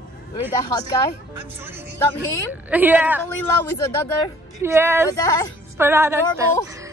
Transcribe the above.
Where's that hot guy? Not him? Yeah. And fall in love with another. Yes. With that Farhan Akhtar. Normal.